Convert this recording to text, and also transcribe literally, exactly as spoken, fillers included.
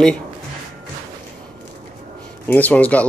And this one's got